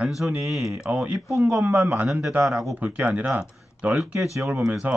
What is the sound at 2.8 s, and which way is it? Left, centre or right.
Speech, right.